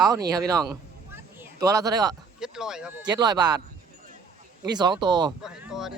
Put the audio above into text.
เอานี่ครับพี่น้อง ตัวละเท่าไหร่ก็ 700ครับผม 700 บาท มีสองตัว ก็ให้ต่อเด้